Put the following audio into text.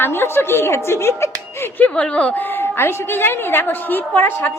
আমিও শুকিয়ে গেছি, কি বলবো, আমি শুকিয়ে যাইনি। দেখো শীত পড়ার সাথে।